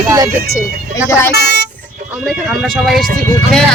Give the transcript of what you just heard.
দেখছে। আমরা সবাই এসেছি ঘুরতে।